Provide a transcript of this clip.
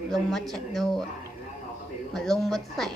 ลง mod Shadow เหมือนลง mod แสง